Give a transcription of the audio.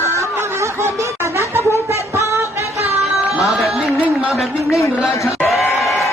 นะคะคนที่นัทภูมิแผ่นทองนะคะ มาแบบนิ่งๆ มาแบบนิ่งๆ ราชา